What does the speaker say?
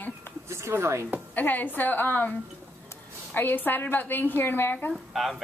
Just keep on going. Okay, so, are you excited about being here in America? I'm